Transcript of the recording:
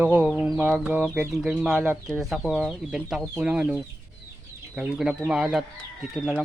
Ko kung magawa pwedeng gawing maalat kaysa sa ko ibenta ko po ng ano, gawin ko na po maalat dito na lang.